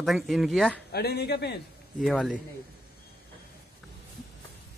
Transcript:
पतंग इनकी है। अरे नहीं क्या पेंच ये वाली।